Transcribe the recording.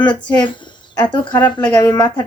হচ্ছে এত খারাপ লাগে, আমি মাথা।